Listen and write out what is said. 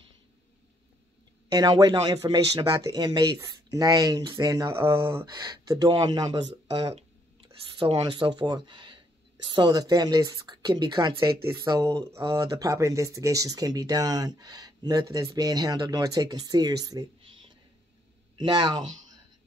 And I'm waiting on information about the inmates' names and the dorm numbers, so on and so forth, so the families can be contacted, so the proper investigations can be done. Nothing is being handled nor taken seriously. Now,